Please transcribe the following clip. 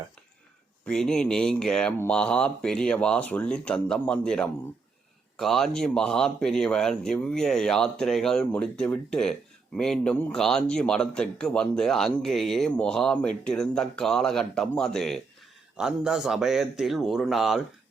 பிணி நீங்க மகா பெரியவா சொல்லி தந்த மந்திரம். காஞ்சி மகா பெரியவர் திவ்ய யாத்திரைகள் முடித்துவிட்டு மீண்டும் காஞ்சி மடத்துக்கு வந்து அங்கேயே முகாமிட்டிருந்த காலகட்டம் அது. அந்த சமயத்தில் ஒரு நாள்